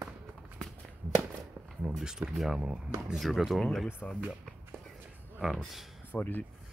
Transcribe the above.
Non disturbiamo i giocatori. Questa va via. Out. Fuori, sì.